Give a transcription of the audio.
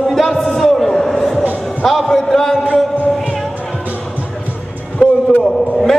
Sfidarsi sono Afro e Drunk contro.